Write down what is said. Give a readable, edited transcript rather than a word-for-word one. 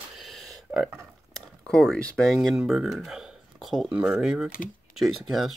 Alright. Corey Spangenberger, Colton Murray rookie, Jason Castro.